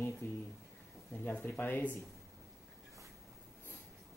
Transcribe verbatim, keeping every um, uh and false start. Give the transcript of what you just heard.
Uniti, negli altri paesi.